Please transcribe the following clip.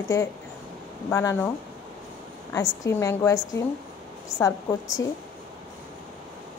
বানানো ice cream, mango ice cream serve করছি।